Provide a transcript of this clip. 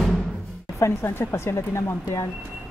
Fanny Sánchez, Pasión Latina Montreal.